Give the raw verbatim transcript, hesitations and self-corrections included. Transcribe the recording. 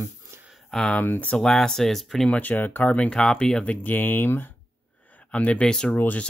Um, Thalassa is pretty much a carbon copy of the game. Um, they base their rules just